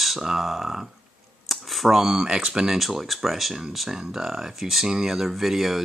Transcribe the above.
From exponential expressions. And if you've seen the other videos,